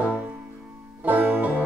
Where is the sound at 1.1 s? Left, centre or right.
Right.